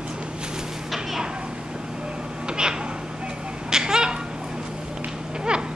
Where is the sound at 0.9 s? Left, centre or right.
Centre.